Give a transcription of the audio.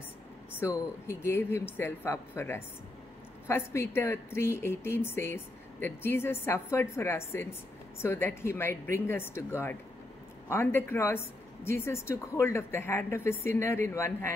So he gave himself up for us. 1 Peter 3:18 says that Jesus suffered for our sins so that he might bring us to God. On the cross, Jesus took hold of the hand of a sinner in one hand.